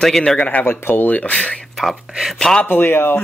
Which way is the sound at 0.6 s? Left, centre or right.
Left.